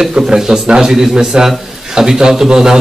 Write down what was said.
Všetko preto, snažili sme sa, aby to auto bolo naozaj.